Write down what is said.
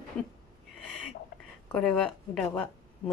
これは裏は。